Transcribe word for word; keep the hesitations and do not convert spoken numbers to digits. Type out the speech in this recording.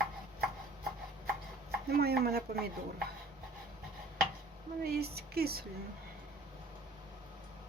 Немає в мене помідор. У мене є кислі.